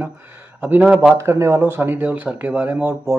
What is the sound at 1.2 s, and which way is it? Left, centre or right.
Speech, right.